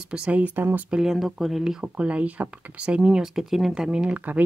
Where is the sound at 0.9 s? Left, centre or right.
Centre.